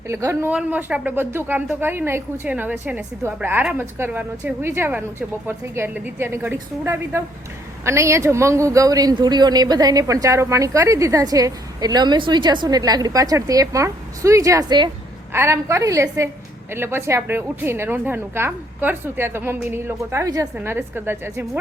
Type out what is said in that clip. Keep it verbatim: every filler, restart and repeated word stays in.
એટલે ઘરનું ઓલમોસ્ટ આપણે બધું કામ તો કરી નાખ્યું છે ને હવે છે ને સીધું આપણે આરામ જ કરવાનો છે, હુઈ જવાનું છે. બપોર થઈ ગયા એટલે દિત્યાની ઘડીક સુવડાવી દઉં. અને અહીંયા જો મંગુ, ગૌરી ને ધૂળીઓ ને એ બધાને પણ ચારો પાણી કરી દીધા છે, એટલે અમે સૂઈ જશું ને એટલે આગળ પાછળથી એ પણ સૂઈ જશે, આરામ કરી લેશે. એટલે પછી આપણે ઉઠીને રોંઢાનું કામ કરશું. ત્યાં તો મમ્મીની એ લોકો તો આવી જશે. નરેશ કદાચ આજે.